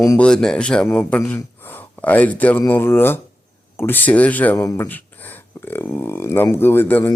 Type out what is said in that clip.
മുമ്പ് തന്നെ ക്ഷേമ പെൻഷൻ 1600 രൂപ കുടിശ്ശിക ക്ഷേമ പെൻഷൻ നമുക്ക് വിതരണം.